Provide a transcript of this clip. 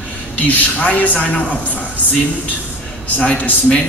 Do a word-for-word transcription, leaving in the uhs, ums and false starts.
Die Schreie seiner Opfer sind, seit es Menschen